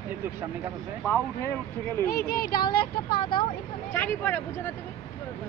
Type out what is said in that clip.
এই তো সামনে গাছ আছে। পা উঠে উঠে গেলে। এই যে এই ডালে একটা পা দাও এখানে। শাড়ি পরা বুঝো না তুমি।